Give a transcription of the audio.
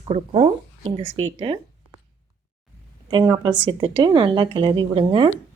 கொடுக்கும் இந்த ஸ்வீட்டு. தேங்காய் பால் சேர்த்துட்டு நல்லா கிளறி விடுங்க.